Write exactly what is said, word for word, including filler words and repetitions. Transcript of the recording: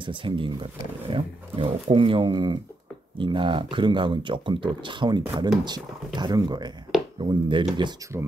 생긴 것들이에요. 옥공룡이나 그런 거하고는 조금 또 차원이 다른 다른 거예요. 요건 내륙에서 주로.